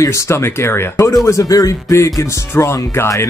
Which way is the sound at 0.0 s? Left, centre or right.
Left.